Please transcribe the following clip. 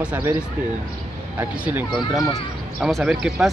Vamos a ver aquí si lo encontramos. Vamos a ver qué pasa.